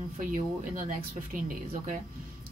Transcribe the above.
For you in the next 15 days, okay?